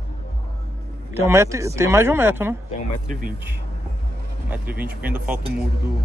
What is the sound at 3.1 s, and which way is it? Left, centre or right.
Speech, right.